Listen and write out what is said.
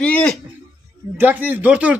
দেখছি দৌড়তে।